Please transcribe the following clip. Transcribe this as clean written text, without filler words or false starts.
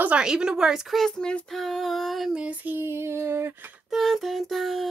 Those aren't even the words. Christmas time is here. Dun, dun, dun.